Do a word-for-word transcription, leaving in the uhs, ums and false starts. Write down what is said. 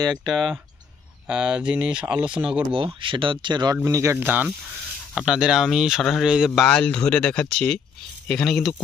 একটা জিনিস আলোচনা করব, সেটা হচ্ছে রড মিনিকেট ধান। আপনাদের আমি সরাসরি এই যে বাল ধরে দেখাচ্ছি, এখানে কিন্তু।